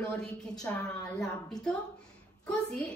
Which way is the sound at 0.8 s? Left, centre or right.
Centre.